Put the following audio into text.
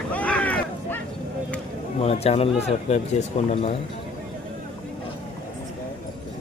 మన ఛానల్ని సబ్స్క్రైబ్ చేసుకోండి అన్న.